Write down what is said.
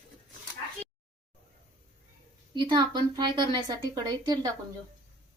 इथं आपण फ्राय करण्यासाठी कढईत तेल टाकून घेऊ.